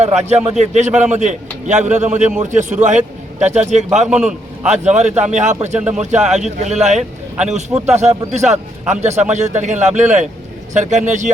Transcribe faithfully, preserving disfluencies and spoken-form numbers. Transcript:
राज्यामध्ये, देशभरामध्ये या विरोधामध्ये मोर्चे सुरू आहेत. त्याचाच एक भाग म्हणून आज जव्हार इथं आम्ही हा प्रचंड मोर्चा आयोजित केलेला आहे आणि उत्स्फूर्त असा प्रतिसाद आमच्या समाजाच्या त्या ठिकाणी लाभलेला आहे. सरकारने जी.